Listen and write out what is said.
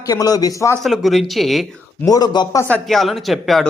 వాక్యములో విశ్వాసుల గురించి మూడు గొప్ప సత్యాలను చెప్పాడు.